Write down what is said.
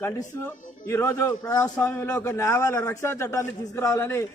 ఖండిస్తూ ఈరోజు ప్రజాస్వామ్యంలో ఒక న్యాయవాదుల రక్షణ చట్టాన్ని తీసుకురావాలని.